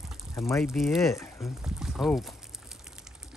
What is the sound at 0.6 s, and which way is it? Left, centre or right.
Speech, centre.